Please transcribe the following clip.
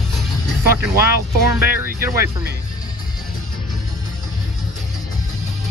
You fucking wild thornberry, get away from me.